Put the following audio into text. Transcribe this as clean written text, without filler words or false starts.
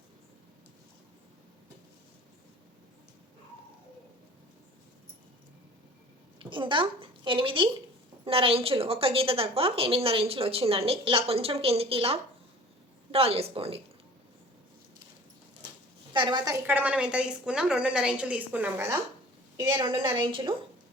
ఇంత 8.5 ఇంచులు, ఒక గీత తక్కువ 8.5 ఇంచులు వచ్చిందండి. ఇలా కొంచెం కిందికి ఇలా డ్రా చేసుకోండి. తర్వాత ఇక్కడ మనం ఎంత తీసుకున్నాం, 2.5 ఇంచులు తీసుకున్నాం కదా, ఇదే 2.5 ఇంచులు.